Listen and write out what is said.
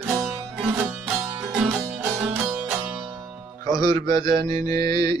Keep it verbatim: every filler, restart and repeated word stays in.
Kahır bedenini.